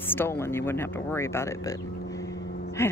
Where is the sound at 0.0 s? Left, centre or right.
Centre.